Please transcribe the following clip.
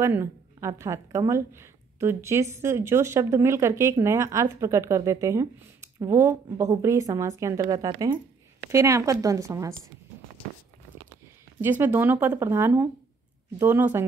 One अर्थात कमल। तो जो शब्द मिल करके एक नया अर्थ प्रकट कर देते हैं वो बहुव्रीहि समास के अंतर्गत आते हैं। फिर है आपका द्वंद्व समास, जिसमें दोनों पद प्रधान हो, दोनों।